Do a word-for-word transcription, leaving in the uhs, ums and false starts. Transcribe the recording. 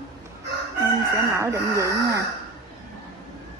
Em sẽ mở định vị nha.